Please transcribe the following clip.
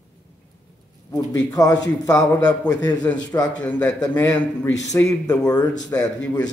Because you followed up with his instruction, that the man received the words that he was